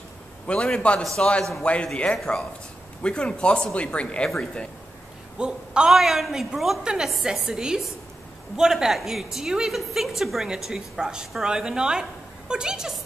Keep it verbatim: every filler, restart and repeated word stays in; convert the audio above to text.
We're limited by the size and weight of the aircraft. We couldn't possibly bring everything. Well, I only brought the necessities. What about you? Do you even think to bring a toothbrush for overnight? Or do you just